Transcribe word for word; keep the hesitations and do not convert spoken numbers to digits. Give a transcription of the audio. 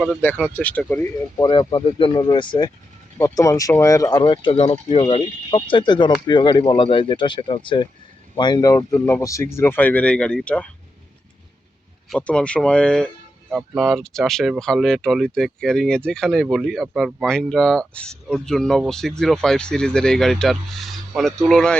আপনাদের দেখানোর চেষ্টা করি। এরপরে আপনাদের জন্য রয়েছে বর্তমান সময়ের আরও একটা জনপ্রিয় গাড়ি, সবচাইতে জনপ্রিয় গাড়ি বলা যায় যেটা, সেটা হচ্ছে Mahindra Arjun Novo six zero ফাইভের এই গাড়িটা। বর্তমান সময়ে আপনার চাষে, হালে, ট্রলিতে, ক্যারিংয়ে, যেখানেই বলি, আপনার Mahindra Arjun Novo six zero five সিরিজের এই গাড়িটার মানে তুলনা।